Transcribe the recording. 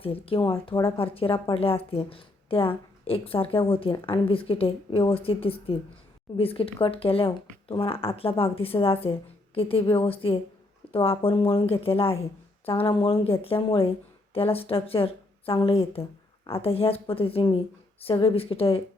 किंवा थोडाफार चिरा पडल्या असतील त्या एकसारख्या होतील आणि बिस्किटे व्यवस्थित दिसतील. बिस्किट कट केल्यावर तुम्हाला आतला भाग दिसत असेल किती व्यवस्थित तो आपण मळून घेतलेला आहे. चांगला मळून घेतल्यामुळे त्याला स्ट्रक्चर चांगलं येतं. आता ह्याच पद्धतीने मी सगळे बिस्किटं.